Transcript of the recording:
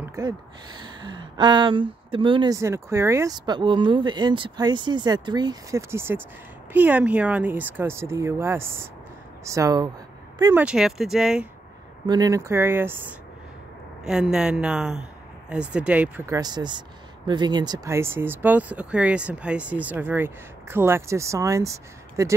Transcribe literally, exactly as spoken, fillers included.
Good. Um, the moon is in Aquarius, but we'll move into Pisces at three fifty-six p m here on the east coast of the U S. So pretty much half the day, moon in Aquarius, and then uh, as the day progresses, moving into Pisces. Both Aquarius and Pisces are very collective signs. The